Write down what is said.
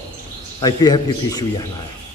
هاي فيها pipi شوية هنايا.